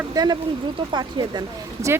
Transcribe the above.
দেন এবং দ্রুত পাঠিয়ে দেন। যে।